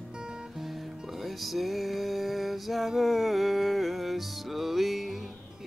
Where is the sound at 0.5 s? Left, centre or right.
Centre.